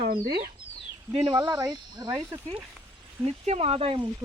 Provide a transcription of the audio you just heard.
ఉంది. దీనివల్ల రైతుకి నిత్యం ఆదాయం ఉంటుంది.